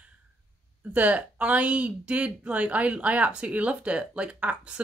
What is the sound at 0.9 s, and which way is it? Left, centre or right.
Speech, right.